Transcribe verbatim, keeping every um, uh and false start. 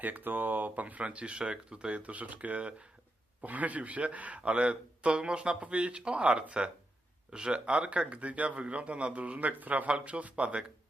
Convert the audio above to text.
Jak to pan Franciszek tutaj troszeczkę pomylił się, ale to można powiedzieć o Arce, że Arka Gdynia wygląda na drużynę, która walczy o spadek.